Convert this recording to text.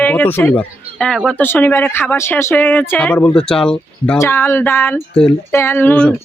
গত শনিবার। হ্যাঁ, গত শনিবারে খাবার শেষ হয়ে গেছে। খাবার বলতে চাল, ডাল, চাল, ডাল, তেল, তেল, নুন।